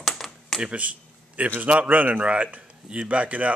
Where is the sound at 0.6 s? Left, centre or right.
Right.